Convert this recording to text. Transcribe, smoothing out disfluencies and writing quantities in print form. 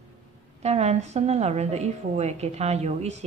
当然，圣诞老人的衣服我也给他有一些。